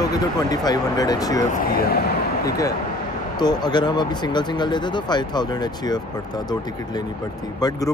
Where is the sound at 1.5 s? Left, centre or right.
Left.